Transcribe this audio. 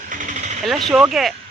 ಎಲ್ಲ ಶೋಗೆ.